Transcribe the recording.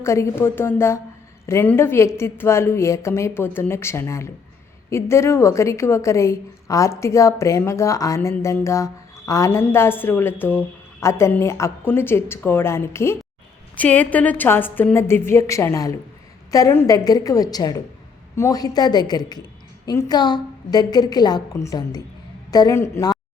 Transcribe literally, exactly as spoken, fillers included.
కరిగిపోతోందా? రెండు వ్యక్తిత్వాలు ఏకమైపోతున్న క్షణాలు. ఇద్దరూ ఒకరికి ఒకరై ఆర్తిగా, ప్రేమగా, ఆనందంగా, ఆనందాశ్రువులతో అతన్ని అక్కున చేర్చుకోవడానికి చేతులు చాస్తున్న దివ్య క్షణాలు. తరుణ్ దగ్గరికి వచ్చాడు మోహిత దగ్గరికి. ఇంకా దగ్గరికి లాక్కుంటోంది. తరుణ్.